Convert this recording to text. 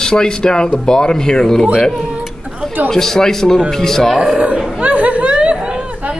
Slice down at the bottom here a little bit. Just slice a little piece off.